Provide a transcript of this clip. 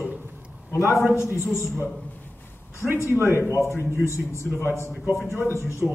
On average, these horses were pretty lame after inducing synovitis in the coffin joint, as you saw